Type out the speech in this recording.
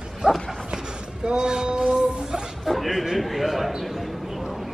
Go.